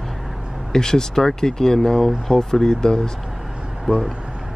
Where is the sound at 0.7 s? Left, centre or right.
Centre.